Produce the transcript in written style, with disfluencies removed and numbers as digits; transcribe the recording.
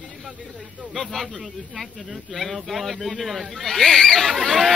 Ntabwo wamenyera.